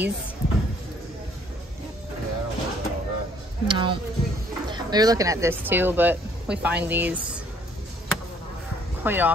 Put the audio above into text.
Yeah, I don't know about all that. No. We were looking at this too, but we find these quite often.